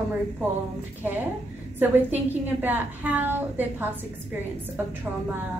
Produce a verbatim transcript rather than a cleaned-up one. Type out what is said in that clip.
Trauma-informed care. So we're thinking about how their past experience of trauma.